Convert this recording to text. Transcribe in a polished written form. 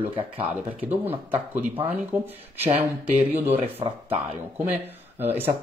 Che accade, perché dopo un attacco di panico c'è un periodo refrattario, come esattamente.